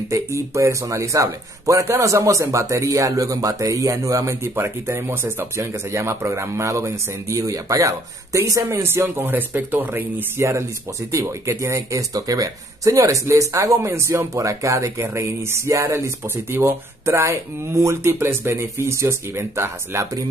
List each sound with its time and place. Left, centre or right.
0.1 s a man's voice: right
4.6 s speech: right
5.6 s a man's voice: right
8.6 s speech: right
11.1 s a man's voice: right
13.7 s a man's voice: right
16.5 s speech: right